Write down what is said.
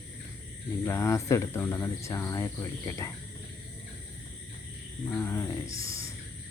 ഇനി ഗ്ലാസ് എടുത്തുകൊണ്ട് വന്നിട്ട് ചായയൊക്കെ ഒഴിക്കട്ടെ. നൈസ്.